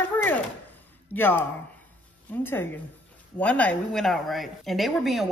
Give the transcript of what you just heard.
Crib. Y'all, let me tell you. One night we went out, right? And they were being